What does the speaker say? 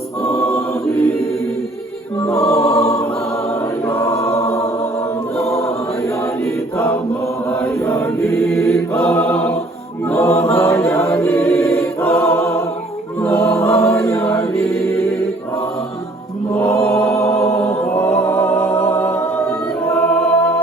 Господи, многая, многая літа, многая літа, многая літа, многая літа, многая.